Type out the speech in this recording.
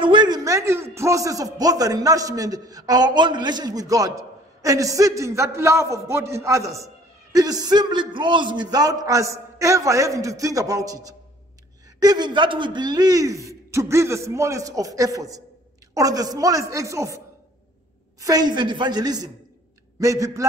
We remain in the process of bothering nourishment our own relationship with God and seeding that love of God in others. It simply grows without us ever having to think about it. Even that we believe to be the smallest of efforts or the smallest acts of faith and evangelism may be planted.